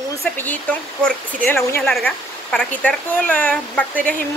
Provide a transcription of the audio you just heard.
Un cepillito, si tienen las uñas largas, para quitar todas las bacterias.